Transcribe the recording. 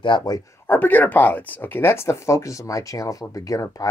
That way, are beginner pilots. Okay, that's the focus of my channel for beginner pilots.